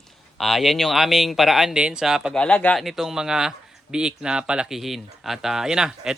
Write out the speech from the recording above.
Yan yung aming paraan din sa pag-aalaga nitong mga biik na palakihin. At ayun na.